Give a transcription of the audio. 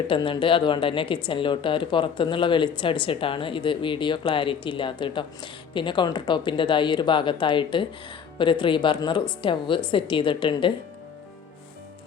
കിട്ടുന്നുണ്ട്. അതുകൊണ്ട് തന്നെ കിച്ചണിലോട്ട് ആ ഒരു പുറത്തുനിന്നുള്ള വെളിച്ചം അടിച്ചിട്ടാണ് ഇത് വീഡിയോ ക്ലാരിറ്റി ഇല്ലാത്തത് കേട്ടോ. പിന്നെ കൗണ്ടർ ടോപ്പിന്റെതായി ഒരു ഭാഗത്തായിട്ട് ഒരു 3 burner stove set ചെയ്തിട്ടുണ്ട്.